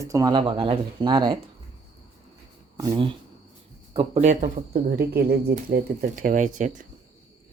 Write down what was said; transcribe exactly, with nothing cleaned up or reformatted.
तुम्हाला बघायला भेटणार आहेत. आणि कपडे आता फक्त घडी केले, जिथले तिथं ठेवायचे आहेत.